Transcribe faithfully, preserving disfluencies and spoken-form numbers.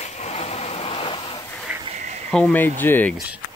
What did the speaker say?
Homemade jigs.